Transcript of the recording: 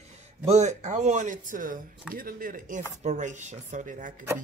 But I wanted to get a little inspiration so that I could be